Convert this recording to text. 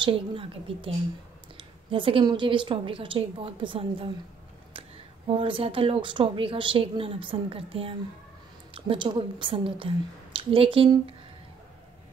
Shake बना के पीते हैं। जैसे कि मुझे भी स्ट्रॉबेरी का शेक बहुत पसंद है और ज़्यादातर लोग स्ट्रॉबेरी का शेक बनाना पसंद करते हैं, बच्चों को भी पसंद होता है। लेकिन।